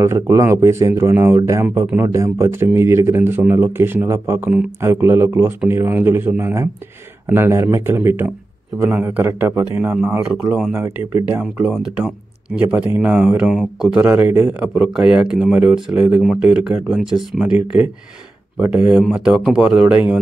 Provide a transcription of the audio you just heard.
4:30க்குள்ளே அங்கே போய் சேர்ந்துருவேன். நான் ஒரு டேம் பார்க்கணும், டேம் பார்த்துட்டு மீதி இருக்கிற இந்த சொன்ன லொக்கேஷனெல்லாம் பார்க்கணும், அதுக்குள்ளெல்லாம் க்ளோஸ் பண்ணிடுவாங்கன்னு சொல்லி சொன்னாங்க. அதனால் நேரமே கிளம்பிட்டோம். இப்போ நாங்கள் கரெக்டாக பார்த்தீங்கன்னா 4:30க்குள்ளே வந்தாங்கட்டி எப்படி டேமுக்குள்ளே வந்துட்டோம். இங்கே பார்த்தீங்கன்னா வெறும் குதிரை ரைடு, அப்புறம் கயாக், இந்த மாதிரி ஒரு சில இதுக்கு மட்டும் இருக்குது, அட்வென்ச்சர்ஸ் மாதிரி இருக்குது. பட்டு மற்ற பக்கம் போகிறத விட இங்கே.